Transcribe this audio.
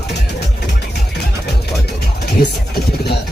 S, ಅಂತಿಮ.